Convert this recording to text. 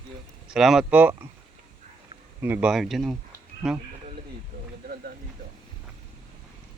Salamat po. May bahay dyan oh. Ano? Ganda pala dito. Ganda ng daan dito.